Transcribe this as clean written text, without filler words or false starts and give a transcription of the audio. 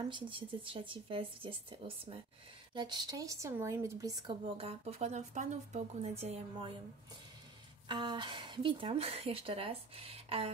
73, wers 28. Lecz szczęście moim być blisko Boga, bo wkładam w Panu w Bogu nadzieję moją. A witam jeszcze raz.